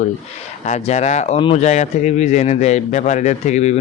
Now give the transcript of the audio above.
আর যারা অন্য জায়গা থেকে বীজ এনে দেয়, ব্যাপারীদের থেকে বিভিন্ন।